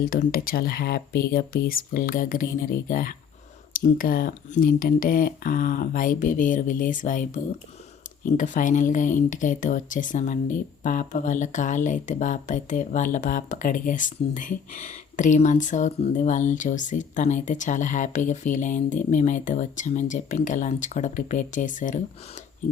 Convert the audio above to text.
వెళ్తుంటే చాలా హ్యాపీగా, పీస్ఫుల్గా, గ్రీనరీగా, ఇంకా ఏంటంటే ఆ వైబే వేరు, విలేజ్ వైబ్. ఇంకా ఫైనల్గా ఇంటికైతే వచ్చేసామండి. పాప వాళ్ళ కాళ్ళు అయితే బాప అయితే వాళ్ళ బాప కడిగేస్తుంది. 3 మంత్స్ అవుతుంది వాళ్ళని చూసి. తనైతే చాలా హ్యాపీగా ఫీల్ అయింది. మేమైతే వచ్చామని చెప్పి ఇంకా లంచ్ కూడా ప్రిపేర్ చేశారు.